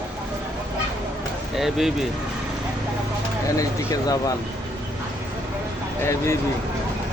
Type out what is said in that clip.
ABB, NHDK Japan, ABB.